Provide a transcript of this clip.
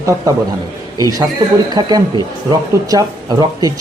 তত্ত্বাবধানে। এই স্বাস্থ্য পরীক্ষা ক্যাম্পে রক্তচাপ, রক্তের